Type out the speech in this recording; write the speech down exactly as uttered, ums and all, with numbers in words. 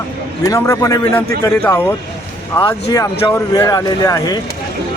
विनम्रपणे विनंती करीत आहोत, आज जी आमच्यावर वेळ आलेली आहे.